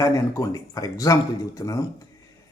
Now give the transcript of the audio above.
అనుకోండి, for example చెబుతున్నాను.